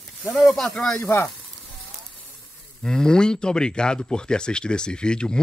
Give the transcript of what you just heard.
Não é meu patrão aí, vá. Muito obrigado por ter assistido esse vídeo.